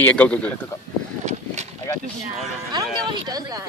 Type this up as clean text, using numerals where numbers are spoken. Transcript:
Yeah, go, go, go. Go, go. I got destroyed over there. I don't get why he does that.